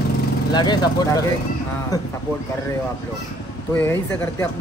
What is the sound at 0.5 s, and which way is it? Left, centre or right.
Speech, centre.